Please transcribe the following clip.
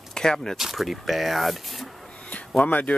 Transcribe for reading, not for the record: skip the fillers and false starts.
Cabinet's pretty bad. What I'm going to do